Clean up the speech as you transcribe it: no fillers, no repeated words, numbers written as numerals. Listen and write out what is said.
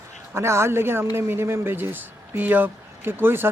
અને આજ લગીન અમને minimum wages, PF કે કોઈ.